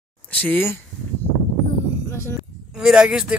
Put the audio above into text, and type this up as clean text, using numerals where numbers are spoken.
Sí. Mira, aquí estoy.